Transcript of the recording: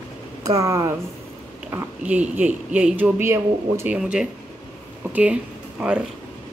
का हाँ, यही जो भी है वो चाहिए मुझे। ओके, और।